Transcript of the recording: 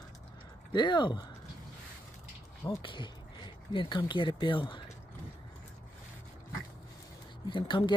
Bill. Okay. You gonna come get it, Bill? You gonna come get